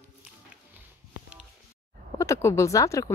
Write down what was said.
Вот такой был завтрак у